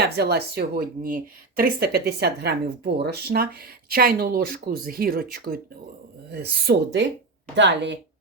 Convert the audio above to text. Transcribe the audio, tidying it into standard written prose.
Я взяла сьогодні 350 грамів борошна, чайну ложку з гірочкою соди. Далі.